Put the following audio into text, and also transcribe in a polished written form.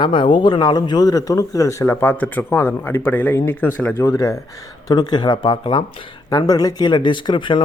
நம்ம ஒவ்வொரு நாளும் ஜோதிட துணுக்குகள் சில பார்த்துட்ருக்கோம். அதன் அடிப்படையில் இன்றைக்கும் சில ஜோதிட துணுக்குகளை பார்க்கலாம். நண்பர்களே, கீழே டிஸ்கிரிப்ஷனில்